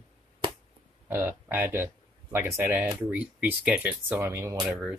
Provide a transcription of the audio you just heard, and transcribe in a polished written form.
I had to, like I said, I had to resketch it, so I mean, whatever.